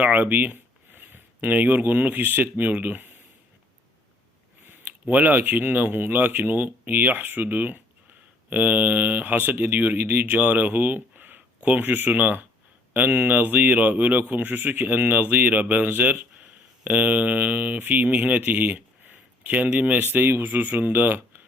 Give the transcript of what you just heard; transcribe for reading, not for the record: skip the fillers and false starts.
Taabi, yorgunluk hissetmiyordu. Velakinnehu, lakin o yahsudu, haset ediyor idi carehu, komşusuna, en nazira, öyle komşusu ki en nazira, benzer, fi mihnetihi, kendi mesleği hususunda.